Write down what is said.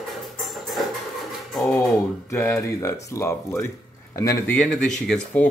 Oh, Daddy, that's lovely. And then at the end of this, she gets 4